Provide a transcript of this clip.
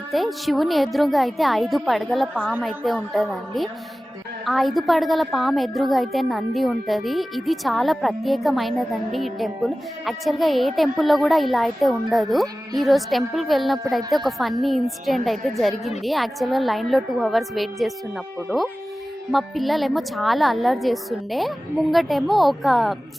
అయితే శివుని ఎదురుగా అయితే 5 పడగల పాము అయితే ఉంటదండి. ఆ 5 పడగల పాము ఎదురుగా అయితే నంది ఉంటది. ఇది చాలా ప్రత్యేకమైనదండి ఈ టెంపుల్. యాక్చువల్గా ఏ టెంపుల్లో కూడా ఇలా అయితే ఉండదు. ఈరోజు టెంపుల్కి వెళ్ళినప్పుడైతే ఒక ఫన్నీ ఇన్సిడెంట్ అయితే జరిగింది. యాక్చువల్గా లైన్లో 2 అవర్స్ వెయిట్ చేస్తున్నప్పుడు మా పిల్లలేమో చాలా అల్లరి చేస్తుండే. ముంగటేమో ఒక